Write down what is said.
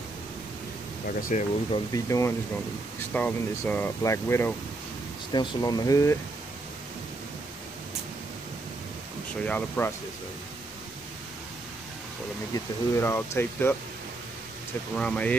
Like I said, what we're going to be doing is going to be installing this Black Widow stencil on the hood. I'm going to show y'all the process of it. So let me get the hood all taped up, tape around my